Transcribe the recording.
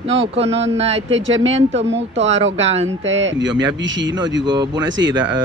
No, con un atteggiamento molto arrogante. Quindi io mi avvicino e dico buonasera,